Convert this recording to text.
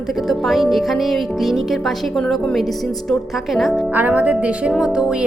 থেকে তো পাইনি। এখানে ওই ক্লিনিকের পাশেই কোনো রকম মেডিসিন স্টোর থাকে না। আর আমাদের দেশের মতো ওই